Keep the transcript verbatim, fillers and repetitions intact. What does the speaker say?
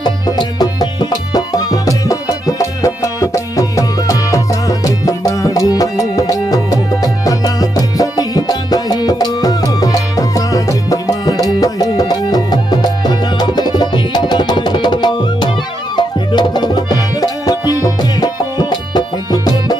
(no speech)